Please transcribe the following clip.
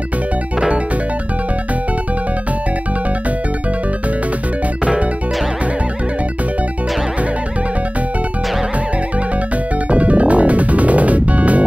(no speech)